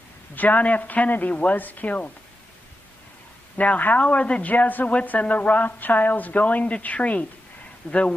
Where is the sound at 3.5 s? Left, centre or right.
Left.